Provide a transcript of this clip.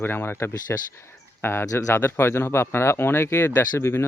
করি আমার একটা বিশ্বাস। যাদের প্রয়োজন হবে আপনারা অনেকে দেশের বিভিন্ন।